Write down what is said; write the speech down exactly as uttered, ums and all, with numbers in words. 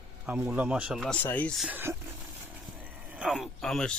আমগুলো মাশাল্লাহ সাইজ, আম আমের।